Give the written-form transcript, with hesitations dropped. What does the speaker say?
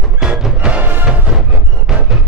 (no speech)